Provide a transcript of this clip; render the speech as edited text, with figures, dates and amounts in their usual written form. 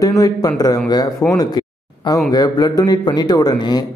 Donate பண்ணுறவங்க ஃபோனுக்கு அவங்க பிளட் டொனேட் பண்ணிட்ட உடனே.